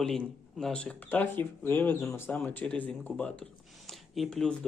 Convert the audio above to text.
Поколінь наших птахів виведено саме через інкубатор. І плюс до